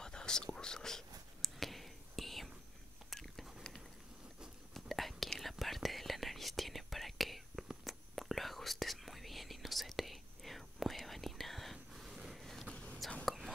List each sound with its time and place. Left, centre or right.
0.0 s whispering: centre
3.1 s biting: centre
4.7 s whispering: centre
12.7 s whispering: left
13.2 s whispering: centre